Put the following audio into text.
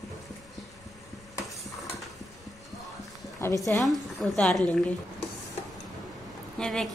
अब इसे हम उतार लेंगे। ये देखिए।